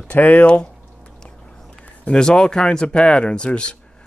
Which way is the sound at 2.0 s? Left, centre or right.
Centre.